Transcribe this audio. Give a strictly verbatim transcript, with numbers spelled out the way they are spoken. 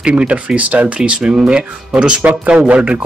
Metre free style three swimming में और उस वक्त का वर्ल्ड रिकॉर्ड।